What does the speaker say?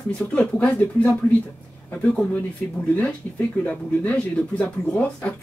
Mais surtout, elle progresse de plus en plus vite. Un peu comme un effet boule de neige qui fait que la boule de neige est de plus en plus grosse.